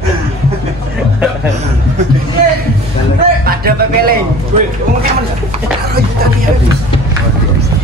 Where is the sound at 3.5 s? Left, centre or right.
Right.